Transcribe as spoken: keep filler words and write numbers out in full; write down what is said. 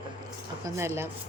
അപ്പം നിലം.